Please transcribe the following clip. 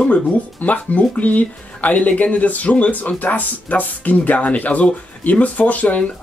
Dschungelbuch macht Mowgli eine Legende des Dschungels und das ging gar nicht. Also ihr müsst vorstellen,